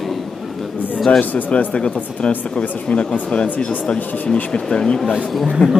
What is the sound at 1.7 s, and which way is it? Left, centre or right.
Speech, left.